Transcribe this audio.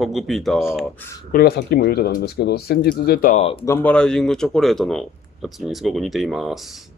ホッグピーター。これがさっきも言ってたんですけど、先日出たガンバライジングチョコレートのやつにすごく似ています。